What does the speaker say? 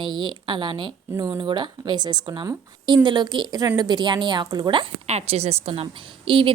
నెయ్యి అలానే నూనె కూడా వేసేసుకున్నాము. ఇందులోకి 2 బిర్యానీ ఆకులు కూడా యాడ్ చేసేసుకుందాం. ఈ